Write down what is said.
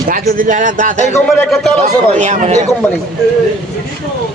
এই কোম্পানি একটা তেল আছে ভাই, এই কোম্পানি।